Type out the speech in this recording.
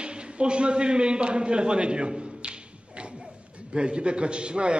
Boşuna sevinmeyin, bakın telefon ediyor. Belki de kaçışını.